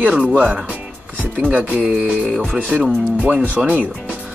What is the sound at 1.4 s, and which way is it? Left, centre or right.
Speech, right.